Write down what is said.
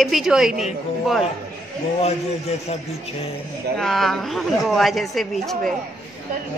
बीच होई नहीं बोल। गोवा जैसा बीच है। हाँ, गोवा जैसे बीच में।